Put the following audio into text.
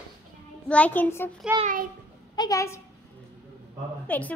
Like and subscribe. Bye guys. Bye.